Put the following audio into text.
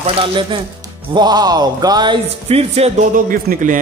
पर डाल लेते हैं। वाह गाइस, फिर से दो दो गिफ्ट निकले हैं।